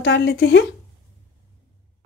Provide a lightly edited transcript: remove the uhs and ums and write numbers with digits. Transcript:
उतार लेते हैं।